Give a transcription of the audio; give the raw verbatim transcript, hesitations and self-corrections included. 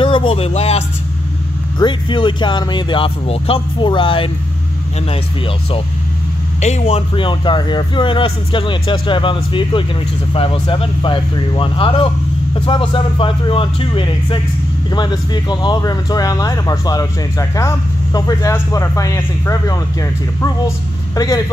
Durable, they last, great fuel economy, they offer a comfortable ride, and nice feel. So A one pre-owned car here. If you are interested in scheduling a test drive on this vehicle, you can reach us at five oh seven, five three one, A U T O. That's five oh seven, five three one, two eight eight six. You can find this vehicle and all of our inventory online at marshall auto exchange dot com. Don't forget to ask about our financing for everyone with guaranteed approvals. And again, if